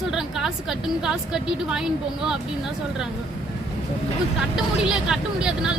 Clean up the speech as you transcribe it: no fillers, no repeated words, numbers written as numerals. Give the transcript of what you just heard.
சொல்கிறாங்க, காசு கட்டுங்க, காசு கட்டிட்டு வாங்கின்னு போங்க அப்படின்னு தான் சொல்கிறாங்க. கட்ட முடியல, கட்ட முடியாதனால.